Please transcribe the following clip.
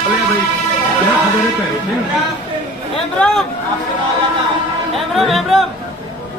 अरे भाई क्या खबर है पैरों से? हेमराम, हेमराम, हेमराम।